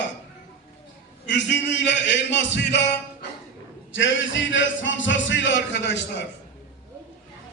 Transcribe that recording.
Üzümüyle, elmasıyla, ceviziyle, samsasıyla arkadaşlar.